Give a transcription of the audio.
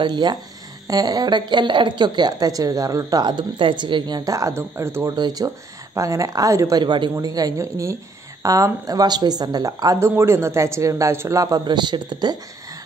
ഇടയ്ക്കൊക്കെ തേച്ച് കഴുകാറുള്ളൂ കേട്ടോ. അതും തേച്ച് കഴിഞ്ഞിട്ട് അതും എടുത്തുകൊണ്ട് വെച്ചു. അപ്പം അങ്ങനെ ആ ഒരു പരിപാടിയും കൂടി കഴിഞ്ഞു. ഇനി ആ വാഷ് ബേസ് ഉണ്ടല്ലോ, അതും കൂടി ഒന്ന് തേച്ച് കഴുകേണ്ട ആവശ്യമുള്ളൂ. അപ്പോൾ ബ്രഷ് എടുത്തിട്ട്